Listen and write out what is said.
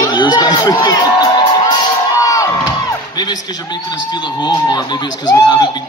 Years, by the way. Maybe it's because you're making us feel at home, or maybe it's because we haven't been.